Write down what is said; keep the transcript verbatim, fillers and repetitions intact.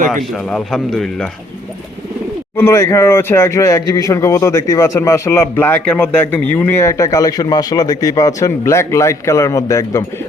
মাশাআল্লাহ, আলহামদুলিল্লাহ। বন্ধুরা, এখানে রয়েছে একজোড়া এক্সিবিশন কবুতর, দেখতেই পাচ্ছেন মাশাআল্লাহ, ব্ল্যাক এর মধ্যে একদম ইউনিক একটা কালেকশন মাশাআল্লাহ, দেখতেই পাচ্ছেন ব্ল্যাক লাইট কালারের মধ্যে একদম।